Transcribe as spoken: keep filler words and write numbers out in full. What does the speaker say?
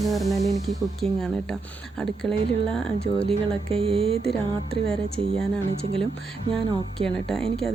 എന്ന് പറഞ്ഞാൽ എനിക്ക് കുക്കിംഗ് ആണ് കേട്ടോ. അടുക്കളയിലുള്ള ജോലികളൊക്കെ ഏത് രാത്രി വരെ ചെയ്യാനാണെച്ചെങ്കിലും ഞാൻ ഓക്കെയാണ് കേട്ടോ. എനിക്കത്.